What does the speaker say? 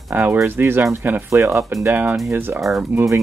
Whereas these arms kind of flail up and down, his are moving